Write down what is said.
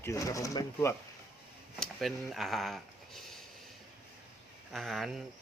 จืดครับผมเป็นพวก เป็นอาหาร